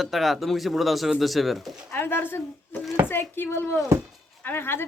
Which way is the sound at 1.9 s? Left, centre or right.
Left.